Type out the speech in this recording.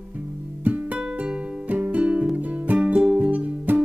(no speech)